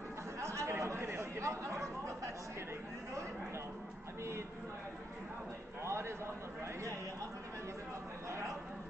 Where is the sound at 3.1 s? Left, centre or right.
Right.